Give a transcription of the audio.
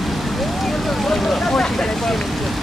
Очень красиво.